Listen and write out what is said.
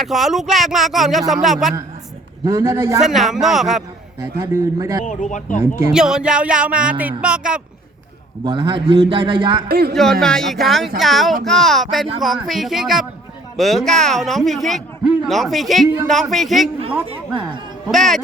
ขอลูกแรกมาก่อนครับสำหรับวัด ยืนได้ระยะ สนามนอกครับ แต่ถ้ายืนไม่ได้เดินเกม โยนยาวๆมาติดบล็อกครับ ผมบอกแล้วฮะยืนได้ระยะ โยนมาอีกครั้งยาวก็เป็นของฟรีคิกครับ เบอร์9น้องฟรีคิก น้องฟรีคิก น้องฟรีคิก ล็อกแม่ แม่